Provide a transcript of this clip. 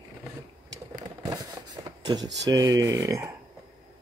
Does it say?